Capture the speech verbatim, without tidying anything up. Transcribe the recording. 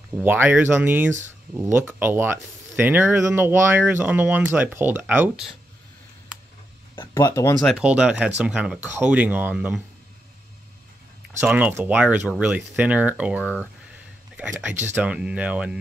Wires on these look a lot thinner than the wires on the ones I pulled out. But the ones I pulled out had some kind of a coating on them. So I don't know if the wires were really thinner or I, I just don't know.